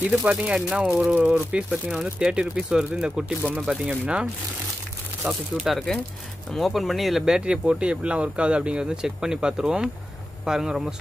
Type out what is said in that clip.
இது பார்த்தீங்க அப்படின்னா ஒரு பீஸ் பார்த்தீங்கன்னா வந்து 30 ருபீஸ் வருது. இந்த குட்டி பொம்மை பார்த்தீங்க அப்படின்னா பார்க்க க்யூட்டாக இருக்குது. நம்ம ஓப்பன் பண்ணி இதில் பேட்டரியை போட்டு எப்படிலாம் ஒர்க் ஆகுது அப்படிங்கிறது செக் பண்ணி பார்த்துருவோம். பாருங்கள், ரொம்ப.